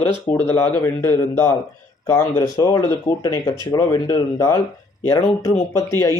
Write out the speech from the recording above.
கூடுதலாக வென்று இருந்தால், காங்கிரஸோ அல்லது கூட்டணி கட்சிகளோ வென்றிருந்தால் 235.